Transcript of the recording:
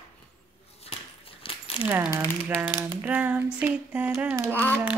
Ram Ram Ram Sita Ram Ram.